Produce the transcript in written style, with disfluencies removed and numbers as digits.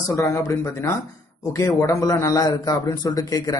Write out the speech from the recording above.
சொல்றாங்க அப்படின்னு பார்த்தீங்கன்னா, ஓகே உடம்புலாம் நல்லா இருக்கா அப்படின்னு சொல்லிட்டு கேட்குறாங்க.